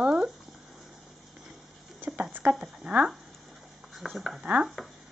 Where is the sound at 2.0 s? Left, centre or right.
Right.